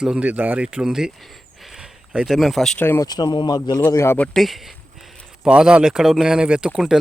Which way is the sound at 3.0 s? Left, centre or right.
Left.